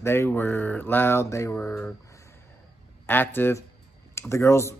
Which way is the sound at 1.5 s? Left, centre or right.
Centre.